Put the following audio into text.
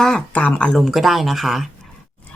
ากตามอารมณ์ก็ได้นะคะ